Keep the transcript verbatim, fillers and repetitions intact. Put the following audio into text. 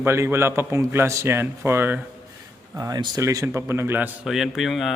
Bali, wala pa pong glass yan for uh, installation pa po ng glass. So yan po yung uh,